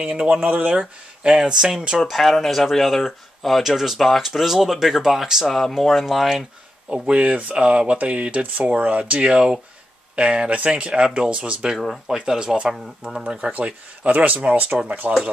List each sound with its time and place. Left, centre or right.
0.0 s speech: right
0.5 s speech: right
0.7 s speech: right
2.0 s speech: centre
5.5 s speech: centre
6.9 s speech: right
8.0 s speech: right
12.1 s speech: centre
13.4 s speech: right
15.1 s speech: centre